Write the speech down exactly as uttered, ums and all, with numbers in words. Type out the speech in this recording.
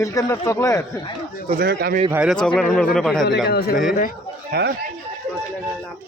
Milk and chocolate. তো যাই হোক, আমি এই ভাইরে চকলেট আনার জন্য পাঠিয়ে দিলাম। দেখি। হ্যাঁ।